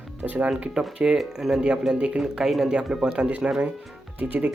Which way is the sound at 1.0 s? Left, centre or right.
Right.